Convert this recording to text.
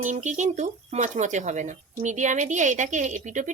নিমকি কিন্তু মচমচে হবে না। মিডিয়ামে দিয়ে এটাকে এপিটোপিট।